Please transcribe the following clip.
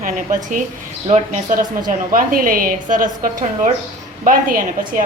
અને પછી લોટને સરસ મજાનો બાંધી લઈએ. સરસ કઠણ લોટ બાંધી અને પછી.